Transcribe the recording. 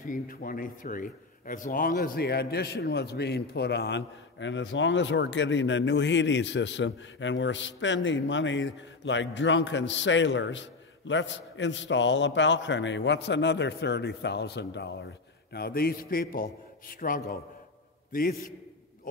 1923, as long as the addition was being put on, and as long as we're getting a new heating system and we're spending money like drunken sailors, let's install a balcony. What's another $30,000? Now, these people struggle. These